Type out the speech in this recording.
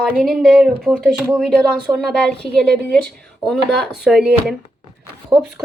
Ali'nin de röportajı bu videodan sonra belki gelebilir. Onu da söyleyelim. Hobbs.